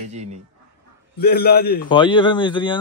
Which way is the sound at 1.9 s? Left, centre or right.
Centre.